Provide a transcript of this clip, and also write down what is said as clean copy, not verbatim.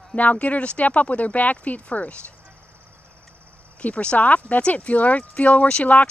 Now get her to step up with her back feet first. Keep her soft. That's it. Feel where she locks.